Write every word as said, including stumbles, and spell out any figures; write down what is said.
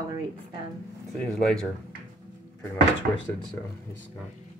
Tolerates them. See, his legs are pretty much twisted, so he's not.